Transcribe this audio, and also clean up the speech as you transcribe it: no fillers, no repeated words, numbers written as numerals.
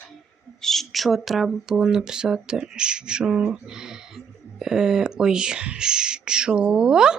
Що треба було написати? Що. Ой, що?